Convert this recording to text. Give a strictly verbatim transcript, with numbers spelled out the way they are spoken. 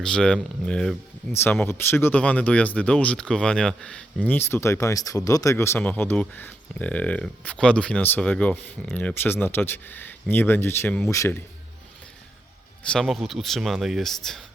Także samochód przygotowany do jazdy, do użytkowania. Nic tutaj Państwo do tego samochodu wkładu finansowego przeznaczać nie będziecie musieli. Samochód utrzymany jest.